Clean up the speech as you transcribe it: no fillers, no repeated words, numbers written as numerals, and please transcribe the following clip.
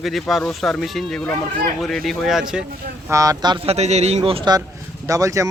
KG পার roaster machine, যেগুলো আমার পুরোপুরি রেডি হয়ে আছে। আর তার সাথে যে ring roaster double chamber.